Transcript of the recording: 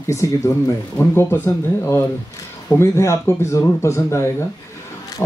किसी की धुन में उनको पसंद है और उम्मीद है आपको भी ज़रूर पसंद आएगा।